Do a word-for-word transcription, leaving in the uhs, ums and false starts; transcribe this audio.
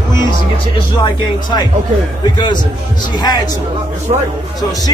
Squeeze and get your Israelite game tight. Okay. Because she had to. That's right. So she.